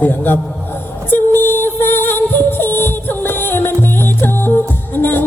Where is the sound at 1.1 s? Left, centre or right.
Left.